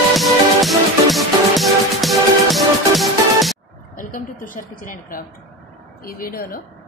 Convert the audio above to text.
Welcome to Tushar kitchen and craft. ఈ వీడియోలో